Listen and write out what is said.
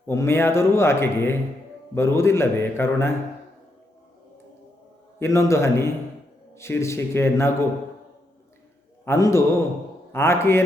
ಒಮ್ಮೆಯಾದರೂ ಆಕೆಗೆ ಬರುವುದಿಲ್ಲವೇ ಕರುಣ? ಇನ್ನೊಂದು ಹನಿ. ಶೀರ್ಷಿಕೆ ನಗು. ಅಂದು ಆಕೆಯ.